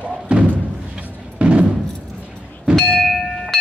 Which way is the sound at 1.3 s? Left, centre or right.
Right.